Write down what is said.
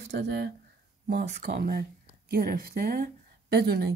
افتاده، ماس کامل گرفته بدون.